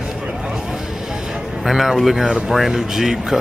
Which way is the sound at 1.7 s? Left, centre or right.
Centre.